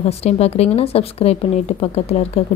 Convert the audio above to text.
First time பார்க்குறீங்கன்னா subscribe பண்ணிவிட்டு பக்கத்தில் இருக்க.